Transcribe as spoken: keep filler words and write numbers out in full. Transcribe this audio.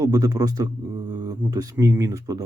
Буде просто, е, ну, тобто мінус подавати.